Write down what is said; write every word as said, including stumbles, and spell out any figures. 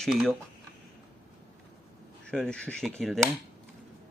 Şey yok. Şöyle şu şekilde.